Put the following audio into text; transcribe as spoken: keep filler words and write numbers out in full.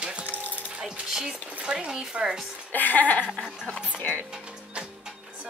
Like, she's putting me first. I'm scared. So.